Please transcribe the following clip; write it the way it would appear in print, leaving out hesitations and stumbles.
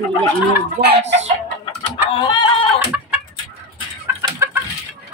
Hindi niya inubos.